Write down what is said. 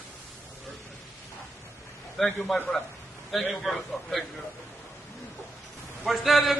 Thank you, my friend. Thank you, professor. Thank you. Përshëndetje.